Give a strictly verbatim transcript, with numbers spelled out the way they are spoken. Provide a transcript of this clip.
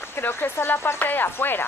Creo que esta es la parte de afuera.